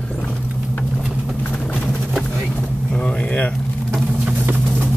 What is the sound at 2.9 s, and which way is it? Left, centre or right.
Vehicle, centre.